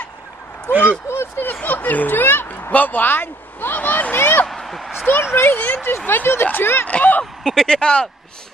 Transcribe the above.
Go close to the fucking Duke! What one? That one there! Stand right there and just video the Duke! Oh. Where?